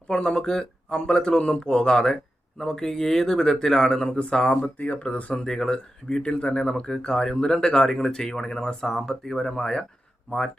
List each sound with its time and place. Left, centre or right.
0.1 s speech: left
4.2 s speech: left
4.6 s speech: left
5.3 s speech: centre
10.3 s speech: left